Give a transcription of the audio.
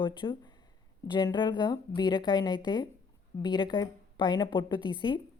జనరల్గా బీరకాయనైతే బీరకాయ పైన పొట్టు తీసి.